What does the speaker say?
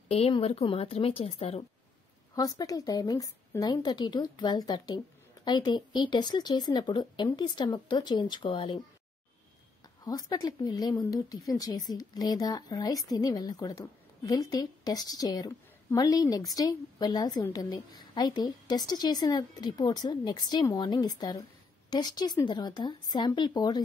AM వరకు మాత్రమే చేస్తారు. Hospital timings 9:30 to 12:30. అయితే ఈ టెస్టులు చేసినప్పుడు ఎంటీ స్టమక్తో చేయించుకోవాలి. హాస్పిటల్కి వెళ్లే ముందు టిఫిన్ చేసి లేదా రైస్ తిని వెళ్ళకూడదు. వెళ్తే టెస్ట్ చేయరు, మళ్ళీ నెక్స్ట్ డే వెళ్లాల్సి ఉంటుంది. అయితే టెస్ట్ చేసిన reports next day morning ఇస్తారు. టెస్ట్ చేసిన తర్వాత శాంపిల్ పౌడర్.